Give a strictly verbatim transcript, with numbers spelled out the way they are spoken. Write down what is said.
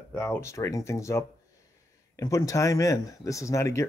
out, straightening things up, and putting time in. This is not a get